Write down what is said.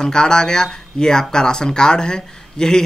Card आ गया, ये आपका राशन कार्ड है, यही।